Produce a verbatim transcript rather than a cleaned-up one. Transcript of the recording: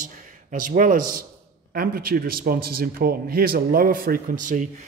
as well as amplitude response is important. Here's a lower frequency.